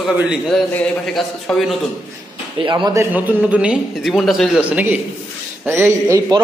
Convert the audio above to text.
Building, এই পাশে কাজ সবই নতুন। এই আমাদের নতুন নতুনই জীবনটা চলে যাচ্ছে নাকি? এই।